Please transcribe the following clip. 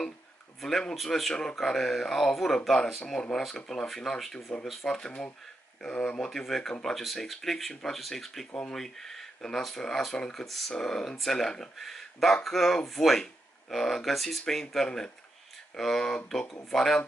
Le mulțumesc celor care au avut răbdarea să mă urmărească până la final. Știu, vorbesc foarte mult. Motivul e că îmi place să explic și îmi place să explic omului în astfel încât să înțeleagă. Dacă voi găsiți pe internet varianta